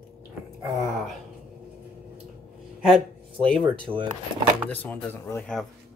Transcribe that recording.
Had flavor to it. This one doesn't really have.